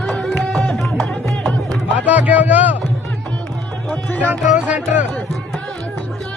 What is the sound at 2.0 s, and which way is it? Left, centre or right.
Music, right.